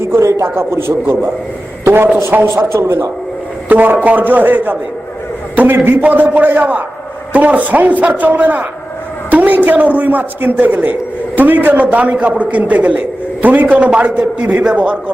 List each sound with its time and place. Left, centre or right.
0.0 s a man's voice: right
0.4 s a man's voice: right
2.7 s speech: right
3.7 s a man's voice: right
6.0 s a man's voice: right
9.3 s a sound: right
9.6 s a man's voice: right
14.8 s a man's voice: right